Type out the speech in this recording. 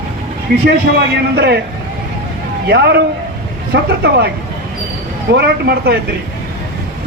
ವಿಶೇಷವಾಗಿ ಏನಂದರೆ, ಯಾರು ಸತತವಾಗಿ ಹೋರಾಟ ಮಾಡ್ತಾ ಇದ್ರಿ.